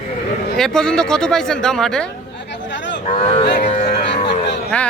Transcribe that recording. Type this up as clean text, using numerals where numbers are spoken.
এ পর্যন্ত কত পাইছেন দাম হাটে? হ্যাঁ।